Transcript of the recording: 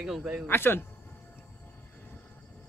Action.